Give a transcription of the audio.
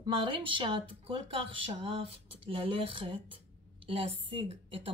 מראים שאת כל כך שאפת ללכת להשיג את.